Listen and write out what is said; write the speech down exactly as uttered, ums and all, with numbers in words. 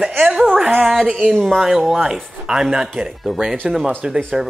Ever had in my life. I'm not kidding. The ranch and the mustard they serve